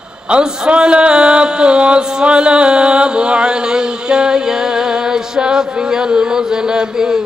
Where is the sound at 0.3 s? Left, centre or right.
Right.